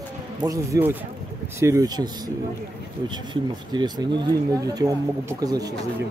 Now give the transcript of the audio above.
Можно сделать серию очень, очень фильмов интересных. Нигде не найдете. Я вам могу показать, сейчас зайдем.